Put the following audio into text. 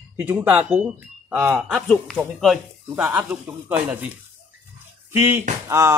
Thì chúng ta cũng áp dụng cho cái cây, chúng ta áp dụng cho cái cây là gì? Khi